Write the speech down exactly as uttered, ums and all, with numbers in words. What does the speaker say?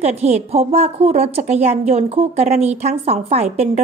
เกิดเหตุพบว่าคู่รถจักรยานยนต์คู่กรณีทั้งสองฝ่ายเป็น